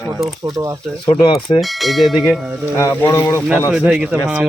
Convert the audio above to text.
ছোট ছোট আছে। ছোট আছে, এই যে এদিকে বড় বড় ফল আছে। হয়ে গেছে, ভাঙা।